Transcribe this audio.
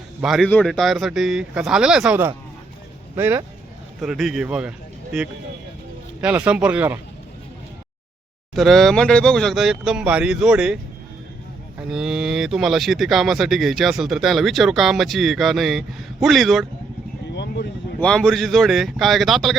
भारी जोड आहे टायरसाठी. का झालेला आहे सौदा? नाही ना? तर ठीक आहे, बघा एक त्याला संपर्क करा. तर मंडळी, बघू शकता, एकदम भारी जोड आहे आणि तुम्हाला शेती कामासाठी घ्यायची असेल तर त्याला विचारू कामाची आहे का नाही. कुठली जोड? वांबोरीची जोड आहे. काय दाताला?